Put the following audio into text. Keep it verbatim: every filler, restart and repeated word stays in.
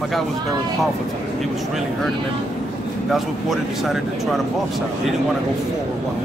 My guy was very powerful tonight. He was really hurting him. That's what Porter decided to try to box out. He didn't want to go forward one.